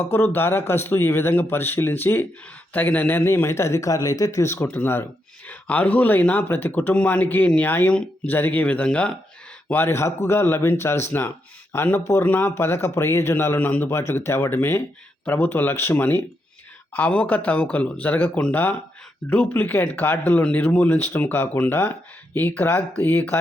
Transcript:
ఒక్కరు దరఖాస్తు ఈ విధంగా పరిశీలించి తగిన నిర్ణయం అయితే అధికారులు అయితే తీసుకుంటున్నారు. అర్హులైన ప్రతి కుటుంబానికి న్యాయం జరిగే విధంగా వారి హక్కుగా లభించాల్సిన అన్నపూర్ణ పథక ప్రయోజనాలను అందుబాటులోకి తేవడమే ప్రభుత్వ లక్ష్యమని, అవకతవకలు జరగకుండా డూప్లికేట్ కార్డులను నిర్మూలించడం కాకుండా ఈ.